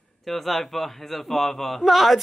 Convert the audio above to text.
Tell us so far. Is it 5-5? No, it's